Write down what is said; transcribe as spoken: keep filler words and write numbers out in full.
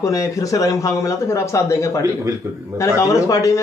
ने फिर से रहीम खान को मिला तो फिर आप साथ देंगे पार्टी? बिल्कुल बिल्कुल। यानी कांग्रेस पार्टी में।